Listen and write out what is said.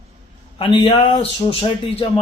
आणि या सोसायटीच्या.